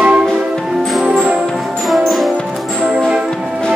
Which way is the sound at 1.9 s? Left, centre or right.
Centre.